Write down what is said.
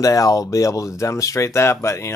I'll be able to demonstrate that, but